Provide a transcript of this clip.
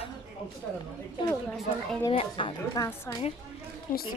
Ondan sonra elimi aldıktan sonra üstüne.